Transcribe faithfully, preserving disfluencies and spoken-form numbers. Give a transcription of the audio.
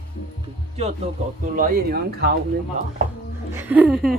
Cho tôi có tôi lấy thì nó khao nên đó.